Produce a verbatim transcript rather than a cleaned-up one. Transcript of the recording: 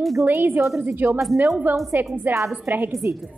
Inglês e outros idiomas não vão ser considerados pré-requisitos.